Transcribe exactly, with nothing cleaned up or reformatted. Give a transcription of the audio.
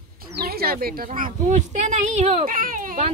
नहीं जाए बेटा, पूछते नहीं हो।